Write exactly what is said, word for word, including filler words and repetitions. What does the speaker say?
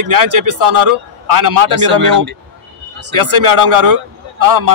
న్యాయం చేపిస్తా ఉన్నారు. ఆయన మాట మీద మేము ఎస్ఐ మేడం గారు.